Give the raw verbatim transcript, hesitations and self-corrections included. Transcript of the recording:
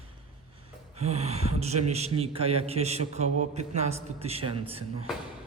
Od rzemieślnika jakieś około piętnastu tysięcy. No.